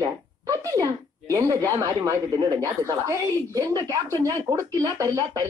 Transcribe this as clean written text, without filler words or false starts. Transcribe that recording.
പറ്റില്ല. എന്റെ ജാം ആരും വാങ്ങിച്ച് തിന്നണ്ട, ഞാൻ തിന്നളാം. എന്റെ ക്യാപ്ഷൻ ഞാൻ കൊടുക്കില്ല, തരില്ല, തരില്ല.